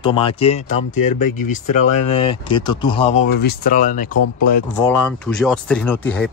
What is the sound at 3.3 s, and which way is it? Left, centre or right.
Speech, left.